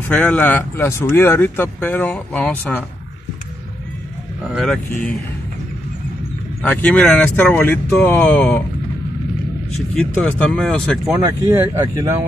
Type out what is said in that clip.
Fea la subida ahorita, pero vamos a ver aquí. Aquí miren, este arbolito chiquito está medio secón aquí. Aquí le vamos.